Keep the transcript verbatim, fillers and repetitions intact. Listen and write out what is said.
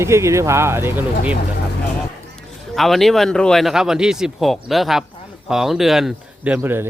นี่คือกินมะพร้าวอันนี้ก็ลุงนิ่มนะครับ เอาวันนี้วันรวยนะครับ วันที่ สิบหกเด้อครับ ของเดือนเดือนพฤศ